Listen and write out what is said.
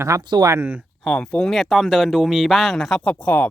นะครับ ส่วนหอมฟุ้งเนี่ยต้อมเดินดูมีบ้างนะครับขอบ